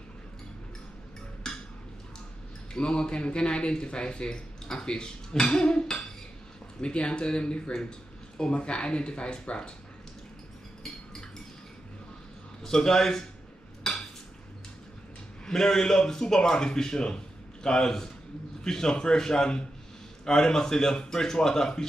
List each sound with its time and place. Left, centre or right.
1.5 s a sound: centre
2.7 s speech: left
12.6 s a man's voice: centre
13.9 s dishes: centre
15.4 s a man's voice: centre